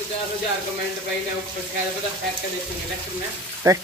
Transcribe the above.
50,000 comment पे ना ऊपर शायद पता फेंक के देखेंगे ट्रैक्टर में।